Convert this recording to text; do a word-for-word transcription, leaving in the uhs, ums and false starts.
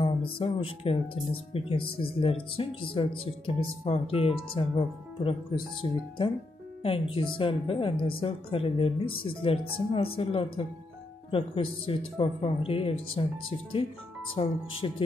Kanalımıza hoş geldiniz. Bugün sizler için güzel çiftimiz Fahriye Evcen ve Burak Özçivit'ten en güzel ve en özel karelerini sizler için hazırladık. Burak Özçivit ve Fahriye Evcen çifti Çalıkuşu.